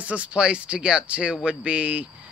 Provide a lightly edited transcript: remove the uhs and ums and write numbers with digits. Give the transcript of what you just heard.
Closest place to get to would be